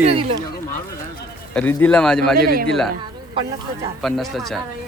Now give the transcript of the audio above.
रिद्धीला, माझी रिद्धीला 50ला 4. 50ला 4.